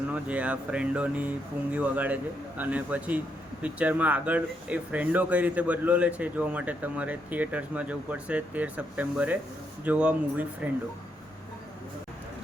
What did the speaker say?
જે આ ફ્રેન્ડોની પૂંગી વગાડે છે અને પછી પિક્ચરમાં આગળ એ ફ્રેન્ડો કઈ રીતે બદલો લે છે, જોવા માટે તમારે થિયેટર્સમાં જવું પડશે 13 સપ્ટેમ્બરે જોવા મૂવી ફ્રેન્ડો.